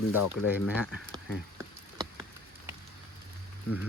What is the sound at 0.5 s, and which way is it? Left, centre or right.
Speech, centre.